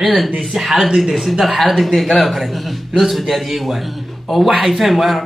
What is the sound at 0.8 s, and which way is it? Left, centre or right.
Speech, right.